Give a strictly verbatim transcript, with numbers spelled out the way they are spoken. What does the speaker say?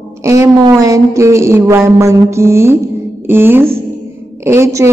M O N K E Y monkey is H.